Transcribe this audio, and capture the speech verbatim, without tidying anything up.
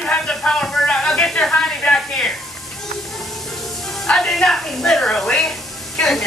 You have the power, Murdoch. Now get your honey back here. I did not mean literally. Goodness.